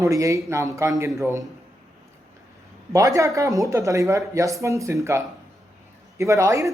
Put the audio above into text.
காணொலியை நாம் காண்கின்றோம். பாஜக மூத்த தலைவர் யஸ்வந்த் சின்ஹா. இவர்